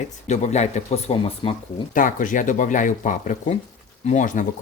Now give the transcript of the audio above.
Добавляйте по своєму смаку. Також я додаю паприку. Можна